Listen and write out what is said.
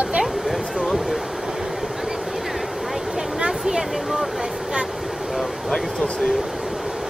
Up there? Yeah, it's still up there. I cannot see anymore the sky. I can still see it.